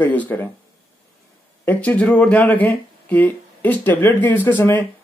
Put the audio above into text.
का यूज करें। एक चीज जरूर और ध्यान रखें कि इस टेबलेट के यूज के समय।